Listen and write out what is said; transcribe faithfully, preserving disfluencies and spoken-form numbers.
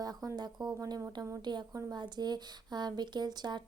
এখন দেখো মানে মোটামুটি এখন বাজে বিকেল চার।